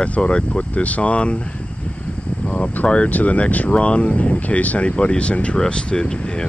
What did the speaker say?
I thought I'd put this on prior to the next run in case anybody's interested in.